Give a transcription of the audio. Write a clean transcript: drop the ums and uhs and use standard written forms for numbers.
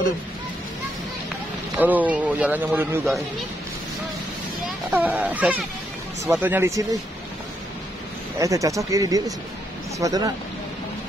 Aduh, jalannya mudun juga. Ah, sepatunya licin nih. Cocok ini dia sepatunya.